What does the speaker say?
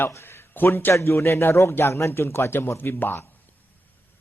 คุณจะอยู่ในนรกอย่างนั้นจนกว่าจะหมดวิบาก